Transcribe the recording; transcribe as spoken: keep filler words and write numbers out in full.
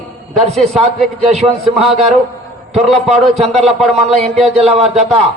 దర్శి సాత్విక్ జశ్వంత్ సింహ గారు, తుర్లపాడు, చందర్లపాడు మండలం, ఎన్టీఆర్ జిల్లా వారి జత.